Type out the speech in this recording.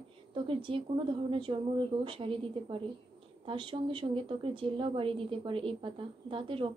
ত্বকের যে কোনো ধরনের চর্মরোগও সারিয়ে দিতে পারে। তার সঙ্গে সঙ্গে ত্বকের জেল্লাও বাড়িয়ে দিতে পারে এই পাতা। দাঁতের রক্ত।